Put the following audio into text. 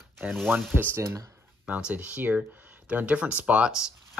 and one piston mounted here. They're in different spots.